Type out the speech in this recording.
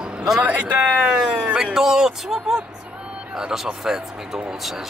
Dan naar eten! McDonald's! Woep woep. Nou, dat is wel vet. McDonald's en